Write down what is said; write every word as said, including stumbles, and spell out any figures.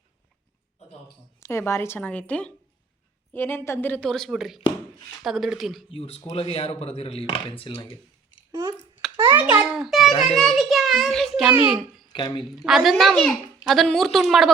ಏ, ಭಾರಿ ಚೆನ್ನಾಗೈತಿ. ಏನೇನು ತಂದಿರಿ ತೋರಿಸ್ಬಿಡ್ರಿ, ತೆಗೆದಿಡ್ತೀನಿ. ಇವ್ರ ಸ್ಕೂಲಾಗೆ ಯಾರು ಬರೋದಿರಲ್ಲ ಈ ಪೆನ್ಸಿಲ್ನಾಗೆ. ಕ್ಯಾಮ್ಲಿನ್. ಕ್ಯಾಮಿಲಿ. ಅದನ್ನ ಅದನ್ನ ಮೂರು ತುಂಡು ಮಾಡ್ಬೇಕು.